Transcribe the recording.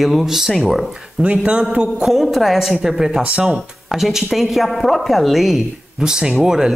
Senhor. No entanto, contra essa interpretação, a gente tem que a própria lei do Senhor.